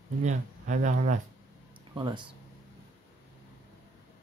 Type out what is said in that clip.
Ini هذا خلاص. خلاص.